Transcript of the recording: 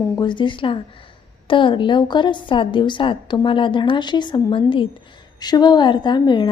मुंगूस दिसला तर लवकरच 7 दिवसात तुम्हाला धनाशी संबंधित शुभवार्ता मिळणार.